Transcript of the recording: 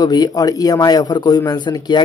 भी और EMI offer को भी मेंशन किया।